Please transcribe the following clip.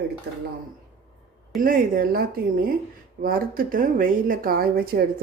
எடுத்துடலாம். இல்லை, இது எல்லாத்தையுமே வறுத்துட்டு வெயிலில் காய வச்சு எடுத்து.